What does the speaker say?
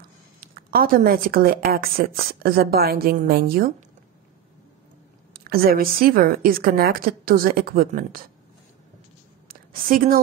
Automatically exits the binding menu. The receiver is connected to the equipment. Signal.